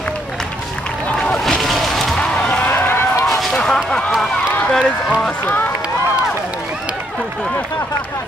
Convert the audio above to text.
That is awesome.